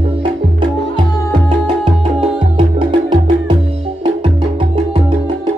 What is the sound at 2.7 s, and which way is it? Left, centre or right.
Music, right.